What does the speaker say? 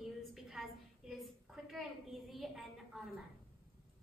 Use because it is quicker and easy and automatic.